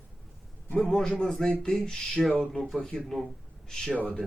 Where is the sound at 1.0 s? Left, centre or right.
Centre.